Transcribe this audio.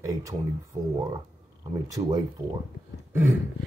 824. I mean 284.